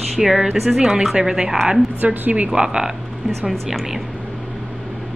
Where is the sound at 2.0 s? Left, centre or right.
Right.